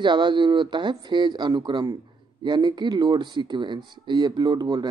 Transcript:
ज़्यादा जरूरी होता है फेज अनुक्रम, यानी कि लोड सीक्वेंस, ये लोड बोल रहे।